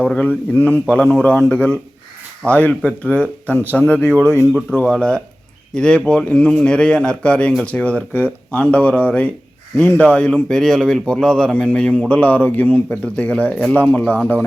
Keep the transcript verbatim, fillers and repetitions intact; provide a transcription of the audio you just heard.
அவர்கள் இன்னும் பல நூறு ஆண்டுகள் ஆயுள் பெற்று தன் சந்ததியோடு இன்புற்று வாழ, இதேபோல் இன்னும் நிறைய நற்காரியங்கள் செய்வதற்கு ஆண்டவர் அவரை நீண்ட ஆயுளும் பெரிய அளவில் பொருளாதார மேன்மையும் உடல் ஆரோக்கியமும் பெற்று திகழ எல்லாம் வல்ல ஆண்டவனை.